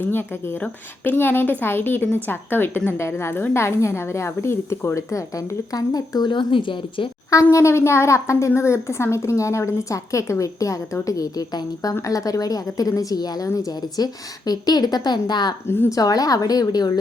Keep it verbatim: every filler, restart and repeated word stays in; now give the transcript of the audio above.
ഇഞ്ഞൊക്കെ കയറും. പിന്നെ ഞാൻ അതിന്റെ സൈഡിൽ ഇരുന്ന് ചക്ക വെട്ടുന്നുണ്ടായിരുന്നു. അതുകൊണ്ടാണ് ഞാൻ അവരെ അവിടെ ഇരുത്തി കൊടുത്തത് കേട്ടോ, എന്റെ ഒരു കണ്ണെത്തൂലോ എന്ന് വിചാരിച്ച്. അങ്ങനെ പിന്നെ അവരപ്പം തിന്ന് തീർത്ത സമയത്തിന് ഞാൻ അവിടെ നിന്ന് ചക്കയൊക്കെ വെട്ടി അകത്തോട്ട് കയറ്റിയിട്ടാ. ഇനിയിപ്പം ഉള്ള പരിപാടി അകത്തിരുന്ന് ചെയ്യാലോ എന്ന് വിചാരിച്ച് വെട്ടിയെടുത്തപ്പോൾ എന്താ, ചോള അവിടെ ഇവിടെ ഉള്ളൂ.